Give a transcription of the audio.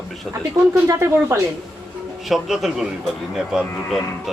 আপনি কোন কোন জাতের গরু পালেন? সব জাতের গরুই পালি, নেপাল, ভুটান।